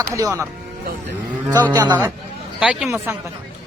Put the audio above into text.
खाली होणार? चौथ्यांदा. काय काय किंमत सांगता?